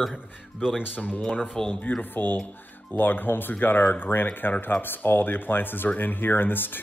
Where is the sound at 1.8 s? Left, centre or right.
Left.